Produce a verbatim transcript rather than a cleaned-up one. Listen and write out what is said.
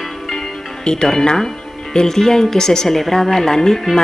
I tornà el dia en què se celebrava la nit.